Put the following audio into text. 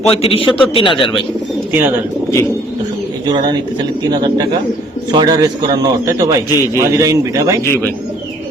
3500 তো 3000 ভাই। 3000। জি। দর্শক, এই জোড়াটা নিতে চাইলে 3000 টাকা। 6টা রেস করা নর, তাই তো ভাই? জি। মাদিরা ইনবিটা ভাই? জি ভাই।